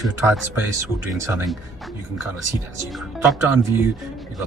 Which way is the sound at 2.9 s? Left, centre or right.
Centre.